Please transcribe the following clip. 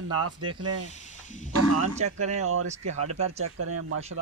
नाफ देख लें, कोहान चेक करें और इसके हड पैर चेक करें। माशाल्लाह।